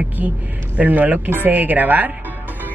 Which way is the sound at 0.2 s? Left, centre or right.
Right.